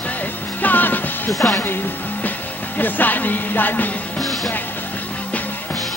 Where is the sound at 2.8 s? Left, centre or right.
Left.